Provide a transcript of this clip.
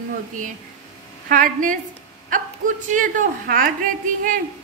होती है। हार्डनेस, अब कुछ चीज़ें तो हार्ड रहती हैं।